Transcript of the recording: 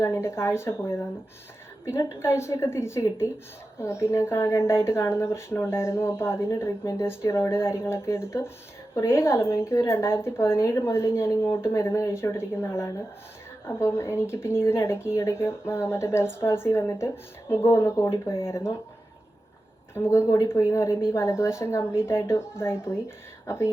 കണ്ണിൻ്റെ കാഴ്ച പോയതാണ്. പിന്നെ കാഴ്ചയൊക്കെ തിരിച്ച് കിട്ടി. പിന്നെ രണ്ടായിട്ട് കാണുന്ന പ്രശ്നം ഉണ്ടായിരുന്നു. അപ്പോൾ അതിന് ട്രീറ്റ്മെൻറ്റ്, സ്റ്റിറോയിഡ് കാര്യങ്ങളൊക്കെ എടുത്ത് കുറേ കാലം, എനിക്ക് 2017 മുതൽ ഞാൻ ഇങ്ങോട്ട് മരുന്ന് കഴിച്ചുകൊണ്ടിരിക്കുന്ന ആളാണ്. അപ്പം എനിക്ക് പിന്നെ ഇതിനിടയ്ക്ക് ഈ ഇടയ്ക്ക് മറ്റേ ബെൽസ് പാൾസി വന്നിട്ട് മുഖം ഒന്ന് കോടിപ്പോയായിരുന്നു. മുഖം കോടിപ്പോയി എന്ന് പറയുമ്പോൾ ഈ വലതുവശം കംപ്ലീറ്റ് ആയിട്ട് ഇതായിപ്പോയി. അപ്പോൾ.